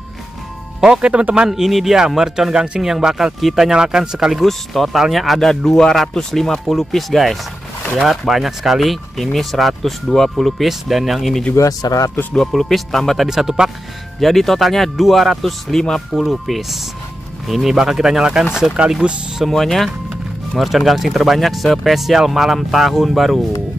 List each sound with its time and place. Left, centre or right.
0.9 s speech: right
1.5 s speech: centre
3.7 s speech: centre
4.4 s speech: centre
5.5 s speech: centre
6.6 s speech: centre
10.7 s speech: centre
13.3 s speech: centre
14.2 s speech: centre
16.2 s speech: centre
19.5 s speech: centre